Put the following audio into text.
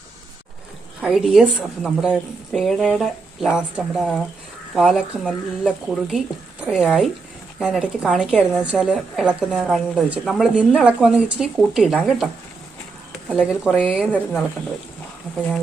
Hi dears, അപ്പം നമ്മുടെ പേടയുടെ last നമ്മുടെ പാലൊക്കെ നല്ല കുറുകി ഇത്രയായി. ഞാൻ ഇടയ്ക്ക് കാണിക്കായിരുന്നു വെച്ചാൽ ഇളക്കുന്ന കാണേണ്ടത് വെച്ച് നമ്മൾ നിന്ന് ഇളക്കുവാണെങ്കിൽ ഇച്ചിരി കൂട്ടിയിടാം കേട്ടോ, അല്ലെങ്കിൽ കുറേ നേരം ഇളക്കേണ്ടി വരും. അപ്പോൾ ഞാൻ.